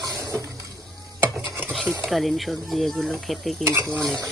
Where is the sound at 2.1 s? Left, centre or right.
Centre.